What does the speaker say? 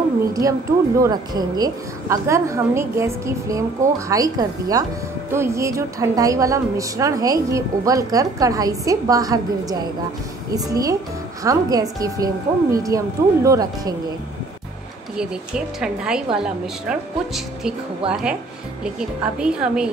Medium to low रखेंगे। अगर हमने गैस की फ्लेम को हाई कर दिया तो ये जो ठंडाई वाला मिश्रण है ये उबल कर कढ़ाई से बाहर गिर जाएगा, इसलिए हम गैस की फ्लेम को medium to low रखेंगे। ये देखिए, ठंडाई वाला मिश्रण कुछ थिक हुआ है, लेकिन अभी हमें